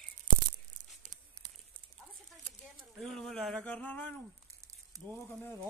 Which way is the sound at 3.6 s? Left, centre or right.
Centre.